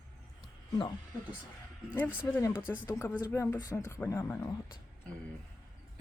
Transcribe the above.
No. No to sorry. Ja w sumie to nie wiem, po co ja sobie tą kawę zrobiłam, bo w sumie to chyba nie mam na nią ochoty.